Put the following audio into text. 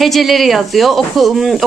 Heceleri yazıyor.